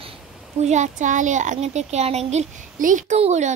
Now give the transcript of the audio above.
പുഴ, ചാല് അങ്ങനത്തെയൊക്കെ ആണെങ്കിൽ ലേക്കും കൂടെ.